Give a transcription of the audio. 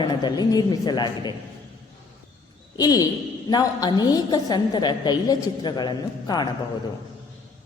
ನಿರ್ಮಿಸಲಾಗಿದೆ. ಇಲ್ಲಿ ನಾವು ಅನೇಕ ಸಂತರ ತೈಲಚಿತ್ರಗಳನ್ನು ಕಾಣಬಹುದು.